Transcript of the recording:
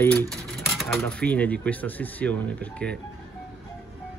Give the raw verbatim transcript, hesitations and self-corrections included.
Alla fine di questa sessione, perché.